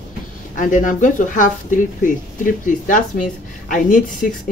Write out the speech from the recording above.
And then I'm going to have three pleats. That means I need 6.